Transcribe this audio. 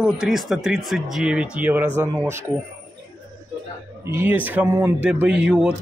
339 евро за ножку. Есть хамон де Бейот.